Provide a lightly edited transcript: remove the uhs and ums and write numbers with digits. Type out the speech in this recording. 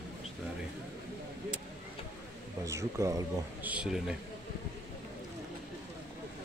Cztery. Chyba z żuka albo z syreny.